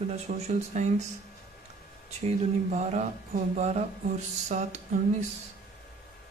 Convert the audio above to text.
The social science, 6 दूनी 12 और 12 और 7 19।